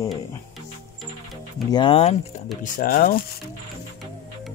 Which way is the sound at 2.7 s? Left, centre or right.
Left.